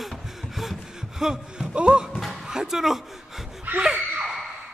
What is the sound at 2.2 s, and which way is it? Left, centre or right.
Music, centre.